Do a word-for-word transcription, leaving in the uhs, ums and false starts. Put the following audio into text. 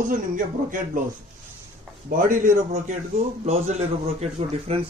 ನಿಮಗೆ brocade blouse. ಬಾಡಿಲಿರೋ ಬ್ರೊಕೆಟ್ಗೂ ಬ್ಲೌಸಲ್ಲಿರೋ ಬ್ರೊಕೆಟ್ಗೂ difference.